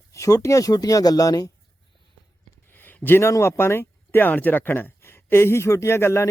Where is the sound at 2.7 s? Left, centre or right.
Left.